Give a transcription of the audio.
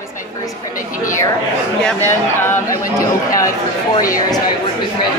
Was my first printmaking year. Yep. And then I went to OCAD for 4 years where I worked with Fred.